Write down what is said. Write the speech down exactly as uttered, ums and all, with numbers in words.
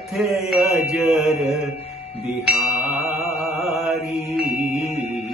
थे अजर बिहारी।